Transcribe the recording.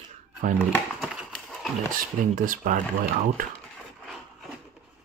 Finally, let's bring this bad boy out.